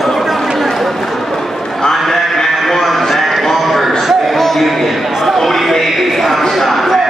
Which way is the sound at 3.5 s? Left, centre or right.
Centre.